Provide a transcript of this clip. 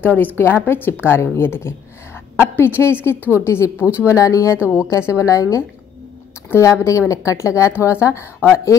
और इसको यहाँ पे चिपका रही हूँ। ये देखिए अब पीछे इसकी छोटी सी पूंछ बनानी है, तो वो कैसे बनाएंगे, तो यहाँ पे देखिए मैंने कट लगाया थोड़ा सा और एक।